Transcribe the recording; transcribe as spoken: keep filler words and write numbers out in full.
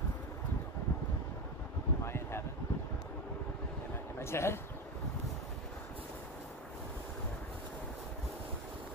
Am I in heaven? Am I, am I dead?